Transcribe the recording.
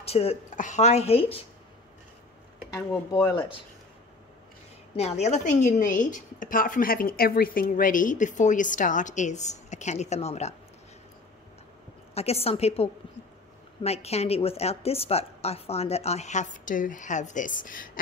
To a high heat, and we'll boil it. Now, the other thing you need, apart from having everything ready before you start, is a candy thermometer. I guess some people make candy without this, but I find that I have to have this.